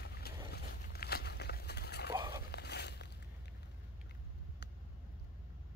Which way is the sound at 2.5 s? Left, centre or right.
Left.